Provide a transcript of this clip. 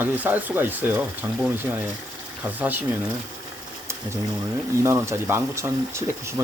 가격이 쌀 수가 있어요. 장 보는 시간에 가서 사시면은. 네, 저희는 오늘 2만원짜리 19,790원.